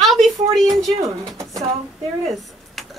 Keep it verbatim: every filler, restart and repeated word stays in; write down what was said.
I'll be forty in June. So there it is.